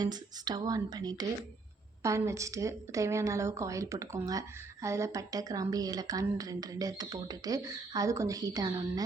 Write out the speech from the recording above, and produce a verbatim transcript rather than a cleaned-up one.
Stove on பண்ணிவிட்டு pan வச்சுட்டு தேவையான அளவுக்கு ஆயில் போட்டுக்கோங்க. அதில் பட்டை, கிராம்பு, ஏலக்கான்னு ரெண்டு ரெண்டு எடுத்து போட்டுட்டு அது கொஞ்சம் ஹீட் ஆனோடனே.